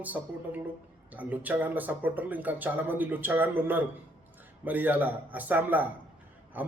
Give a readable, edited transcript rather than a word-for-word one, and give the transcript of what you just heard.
సపోర్టర్లు, ఆ లుచ్చగాన్ల సపోర్టర్లు, ఇంకా చాలామంది లుచ్చగాన్లు ఉన్నారు. మరి అలా అస్సాంలో.